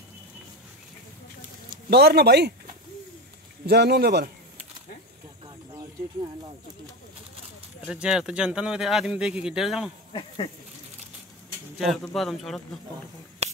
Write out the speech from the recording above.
डर ना भाई, जहर नहीं होंदे पर। अरे जहर तो जनता न आदमी देखी कि डर जानो। जहर तो बाद में छोड़ो।